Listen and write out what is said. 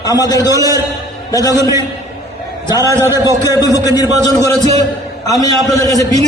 আমাদের দলের নেতাকর্মী যারা যাদের পক্ষে বিপক্ষে নির্বাচন করেছে, আমি আপনাদের কাছে।